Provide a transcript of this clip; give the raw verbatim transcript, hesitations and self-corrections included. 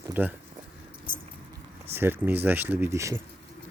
Bu da sert mizaçlı bir dişi.